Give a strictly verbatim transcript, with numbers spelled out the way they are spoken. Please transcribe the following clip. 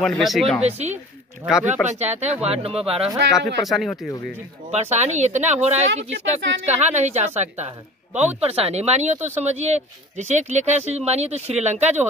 बेसी गांव बेसी काफी पंचायत है, वार्ड नंबर बारह है। काफी परेशानी होती होगी। परेशानी इतना हो रहा है कि जिसका कुछ कहा नहीं जा सकता है, बहुत परेशानी। मानिए तो समझिए, जैसे एक लेखा से मानिए तो श्रीलंका जो।